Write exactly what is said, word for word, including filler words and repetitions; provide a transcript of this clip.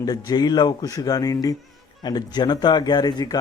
జై లవ కుష్ కానివ్వండి, and Janata garage.